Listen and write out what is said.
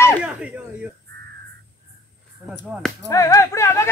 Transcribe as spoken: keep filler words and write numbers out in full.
ஐயோ ஐயோ ஐயோ. ஏய் ஏய் இப்படி.